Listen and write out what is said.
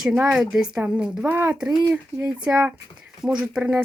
Починають десь там, ну, 2-3 яйця можуть принести.